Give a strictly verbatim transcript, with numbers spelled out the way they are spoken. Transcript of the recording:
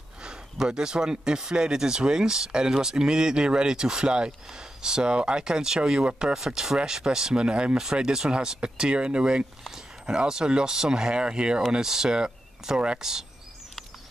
But this one inflated its wings and it was immediately ready to fly. So I can't show you a perfect fresh specimen. I'm afraid this one has a tear in the wing and also lost some hair here on its uh, thorax.